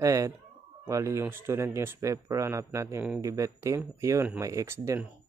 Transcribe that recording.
Bali yung student newspaper, hanap natin yung debate team. Ayun, may X din.